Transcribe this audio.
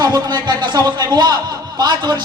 होत नाही काय, कसा होत नाही बुवा? 5 वर्ष.